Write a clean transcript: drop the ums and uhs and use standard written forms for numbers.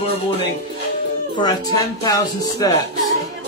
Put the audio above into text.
Tomorrow morning for our 10,000 steps.